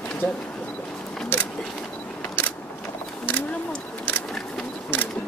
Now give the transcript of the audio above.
Diyan. Ano lang ako.